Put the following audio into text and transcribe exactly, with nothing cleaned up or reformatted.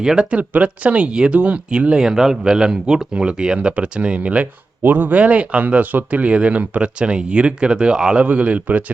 இடத்தில் பிரச்சனை எதுவும் இல்லை என்றால் well and good, உங்களுக்கு எந்த பிரச்சனையும் இல்லை. ஒருவேளை அந்த சொத்தில் ஏதேனும் பிரச்சனை இருக்கிறது, அளவுகளில் பிரச்சனை.